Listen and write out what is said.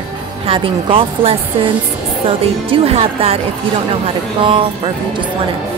Having golf lessons, so they do have that if you don't know how to golf or if you just want to